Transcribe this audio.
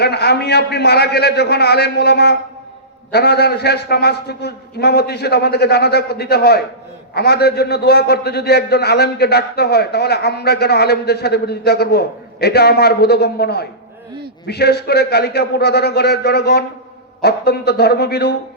কারণ আমি আপনি মারা গেলে যখন আলেম ওলামা জানাজার শেষ নামাজটুকু ইমামতি হিসেবে আমাদেরকে জানাজা দিতে হয়, আমাদের জন্য দোয়া করতে যদি একজন আলেমকে ডাকতে হয়, তাহলে আমরা কেন আলেমদের সাথে বিরোধিতা করব? এটা আমার বোধগম্য নয়। বিশেষ করে কালিকাপুর রাধানগরের জনগণ অত্যন্ত ধর্মভীরু।